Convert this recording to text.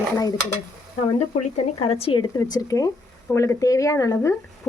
இது கூட நான் வந்து புளி தண்ணி கரைச்சி எடுத்து வச்சுருக்கேன். உங்களுக்கு தேவையான அளவு.